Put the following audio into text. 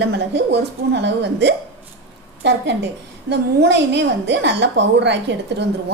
மிளகு, 1 ஸ்பூன் அளவு வந்து கற்கண்டு. இந்த மூணையுமே வந்து நல்லா பவுடராக்கி எடுத்துகிட்டு வந்துடுவோம்.